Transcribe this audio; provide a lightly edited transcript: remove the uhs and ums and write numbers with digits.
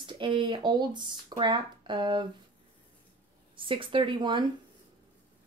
A old scrap of 631.